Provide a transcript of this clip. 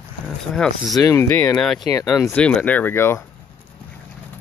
Somehow it's zoomed in. Now I can't unzoom it. There we go.